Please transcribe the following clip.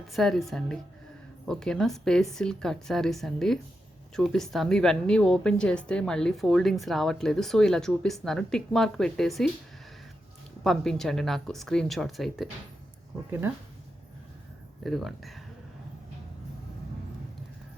శారీస్ అండి, ఓకేనా? Space silk cut saris అండి, చూపిస్తాను. ఇవన్నీ ఓపెన్ చేస్తే మళ్ళీ ఫోల్డింగ్స్ రావట్లేదు, సో ఇలా చూపిస్తున్నాను. టిక్ మార్క్ పెట్టేసి పంపించండి నాకు స్క్రీన్ షాట్స్ అయితే, ఓకేనా? ఇదిగోండి.